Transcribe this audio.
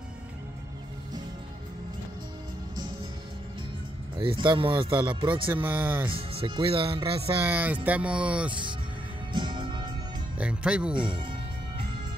Ahí estamos, hasta la próxima. Se cuidan, raza. Estamos en Facebook.